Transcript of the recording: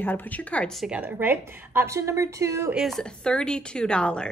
How to put your cards together, right? Option number two is $32.